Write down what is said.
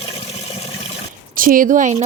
చేదు అయినా.